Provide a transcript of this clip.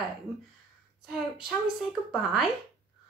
Home. So shall we say goodbye?